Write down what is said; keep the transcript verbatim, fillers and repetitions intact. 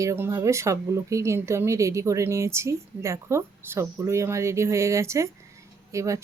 এরকমভাবে সবগুলোকেই কিন্তু আমি রেডি করে নিয়েছি। দেখো, সবগুলোই আমার রেডি হয়ে গেছে। এবার।